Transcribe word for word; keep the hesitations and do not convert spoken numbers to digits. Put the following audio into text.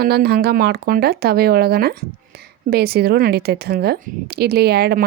ಒಂದೊಂದು ಹಂಗೆ ಮಾಡ್ಕೊಂಡು ತವೆ ಒಳಗನ ಬೇಯಿಸಿದ್ರು ನಡಿತೈತೆ ಹಂಗೆ. ಇಲ್ಲಿ ಎರಡು.